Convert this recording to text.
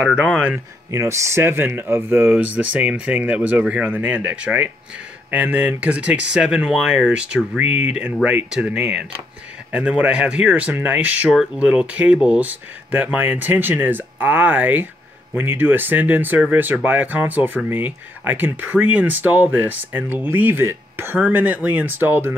On, you know, 7 of those, the same thing that was over here on the Nandex, right? And then, because it takes 7 wires to read and write to the NAND. And then what I have here are some nice short little cables that my intention is when you do a send-in service or buy a console from me, I can pre-install this and leave it permanently installed in the